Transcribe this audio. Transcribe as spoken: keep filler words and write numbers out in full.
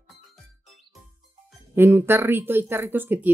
En un tarrito, hay tarritos que tienen.